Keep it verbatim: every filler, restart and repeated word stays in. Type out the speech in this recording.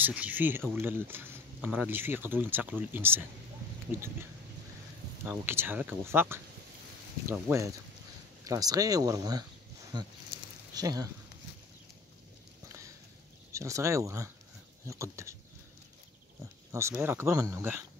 اللي فيه أو الأمراض اللي فيه يقدروا ينتقلوا للإنسان. ها هو كيتحرك، هو فاق، راه هو هذا، راه صغيور هو، ها شي ها شي صغيور، ها قداش، ها صبعي راه كبر منه كاع.